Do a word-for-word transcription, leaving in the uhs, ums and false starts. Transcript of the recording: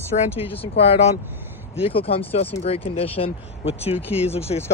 Sorento you just inquired on. Vehicle comes to us in great condition with two keys. Looks like it's got